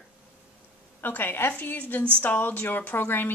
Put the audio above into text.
Okay, after you've installed your programming